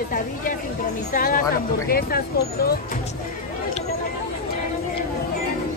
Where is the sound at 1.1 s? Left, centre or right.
Left.